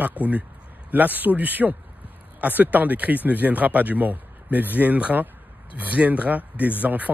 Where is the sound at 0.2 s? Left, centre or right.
Right.